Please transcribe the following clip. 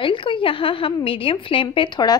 oil को यहाँ हम मीडियम फ्लेम पे थोड़ा